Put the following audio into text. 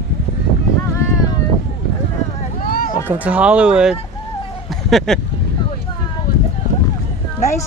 Welcome to Hollywood. Nice.